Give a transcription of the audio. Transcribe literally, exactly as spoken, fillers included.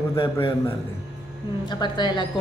Gusta de Pedernales? Mm, aparte de la